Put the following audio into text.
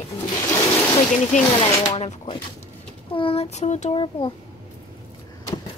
Like anything that I want, of course. Oh, that's so adorable.